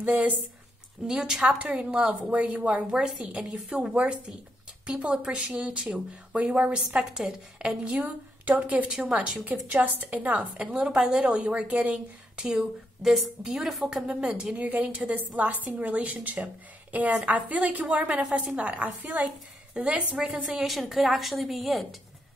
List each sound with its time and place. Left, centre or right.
0.0 s speech: right
1.0 s a woman's voice: centre
2.9 s speech: centre
3.2 s a woman's voice: right
7.8 s a woman's voice: right
12.4 s speech: centre
14.6 s a woman's voice: right
20.9 s a woman's voice: centre